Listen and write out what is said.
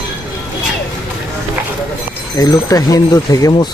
এই লোকটা হিন্দু থেকে।